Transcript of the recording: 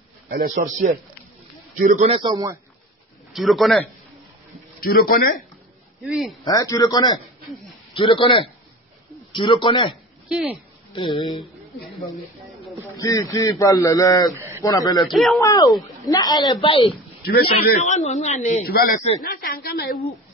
Elle est sorcière. Tu reconnais ça au moins? Tu reconnais? Tu reconnais? Oui. Hein, tu reconnais? Tu reconnais? Tu reconnais? Qui? Eh. Qui parle, qu'on appelle le truc? Wow. Na elle est. Tu veux changer? Tu vas laisser. Na.